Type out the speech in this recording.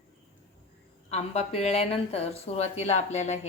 आंबा पिळल्यानंतर सुरुवातीला आपल्याला हे.